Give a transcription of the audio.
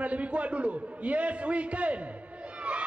Lebih kuat dulu. Yes, we can.